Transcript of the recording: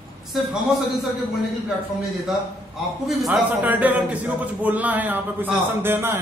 सिर्फ हम और सचिन सर के बोलने के लिए प्लेटफॉर्म नहीं देता, आपको भी हर सैटरडे अगर किसी को कुछ बोलना है, यहाँ पर कोई सेशन देना है।